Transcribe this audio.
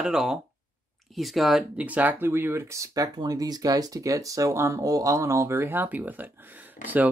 At all. He's got exactly what you would expect one of these guys to get, so I'm all in all very happy with it. So.